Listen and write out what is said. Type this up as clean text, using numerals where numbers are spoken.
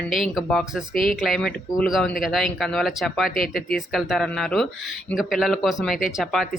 ఇంకా బాక్సెస్కి క్లైమేట్ కూల్గా ఉంది కదా, ఇంకా అందువల్ల చపాతీ అయితే తీసుకెళ్తారన్నారు. ఇంకా పిల్లల కోసం అయితే చపాతీ.